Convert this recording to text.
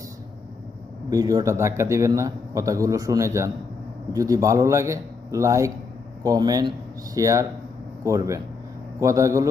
ভিডিওটা ধাক্কা দিবেন না, কথাগুলো শুনে যান। যদি ভালো লাগে like, comment, share করবেন। কথাগুলো।